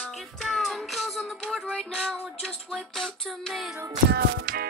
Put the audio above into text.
Get down. 10 kills on the board right now. Just wiped out Tomato Town.